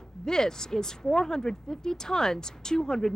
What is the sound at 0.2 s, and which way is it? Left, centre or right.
Speech, left.